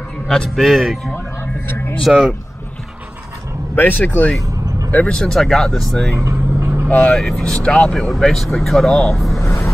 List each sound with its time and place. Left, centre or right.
0.3 s speech: centre
1.1 s a sound: left
2.0 s speech: centre
3.7 s speech: left
4.4 s vehicle: right
5.1 s speech: centre
6.1 s vehicle: right
7.2 s speech: centre
7.6 s speech: centre
7.9 s speech: centre
8.8 s speech: centre
9.1 s speech: centre
9.4 s a sound: left